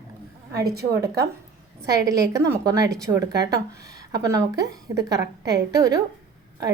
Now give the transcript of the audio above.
അടിച്ചു കൊടുക്കാം. സൈഡിലേക്ക് നമുക്കൊന്ന് അടിച്ചു കൊടുക്കാം കേട്ടോ. അപ്പോൾ നമുക്ക് ഇത് കറക്റ്റായിട്ട് ഒരു